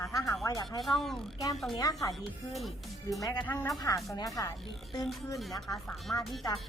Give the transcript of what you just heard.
ถ้าหากว่าอยากให้ร่องแก้มตรงนี้ค่ะดีขึ้น หรือแม้กระทั่งหน้าผากตรงนี้ค่ะดีตื้นขึ้นนะคะ สามารถที่จะ